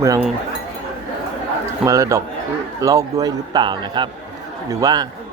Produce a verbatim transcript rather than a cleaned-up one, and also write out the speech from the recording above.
มือง มรดกโลกด้วยหรือเปล่านะครับ หรือว่า